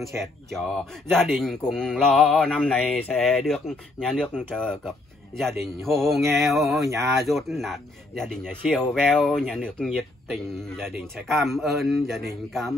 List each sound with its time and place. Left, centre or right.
0.2 s speech: centre
6.8 s speech: centre
7.2 s speech: centre